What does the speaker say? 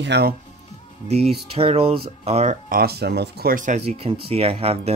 Anyhow, these turtles are awesome. Of course, as you can see, I have them.